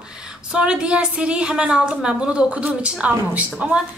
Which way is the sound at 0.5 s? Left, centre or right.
Centre.